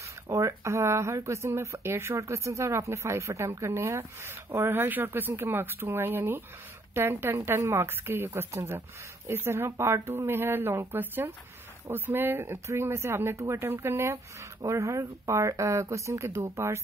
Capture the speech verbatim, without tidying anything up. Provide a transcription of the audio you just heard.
और हर क्वेश्चन में eight short question है और आपने फाइव अटेम्प्ट करने हैं और हर शॉर्ट क्वेश्चन के मार्क्स टू हैं, यानी ten ten ten marks के ये क्वेश्चन हैं। इस तरह पार्ट टू में है लॉन्ग क्वेश्चन, उसमें थ्री में से आपने टू अटेम्प्ट करने हैं और हर क्वेश्चन के दो पार्ट्स।